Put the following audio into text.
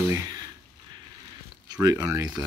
It's right underneath that.